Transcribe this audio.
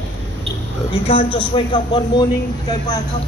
You can't just wake up one morning, go buy a cup.